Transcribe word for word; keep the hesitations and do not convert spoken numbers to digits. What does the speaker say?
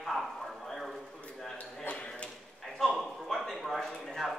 Popcorn? Why are we including that in the name? And I told them, for one thing, we're actually going to have